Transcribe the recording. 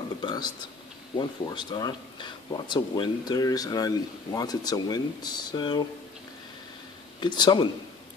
The best. 1 4-star. Lots of winders, and I wanted to win, so good summon.